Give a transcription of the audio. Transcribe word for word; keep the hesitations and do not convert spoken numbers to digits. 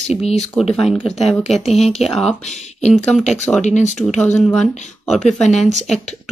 भी इसको डिफाइन करता है। वो कहते हैं कि आप Income Tax Ordinance two thousand one और फिर फाइनेंस एक्ट।